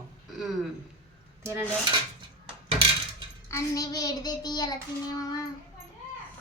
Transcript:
తినండి. అన్ని వేడిదైతే ఎలా తినేమమ్మా?